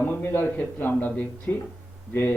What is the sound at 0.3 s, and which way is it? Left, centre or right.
Speech, left.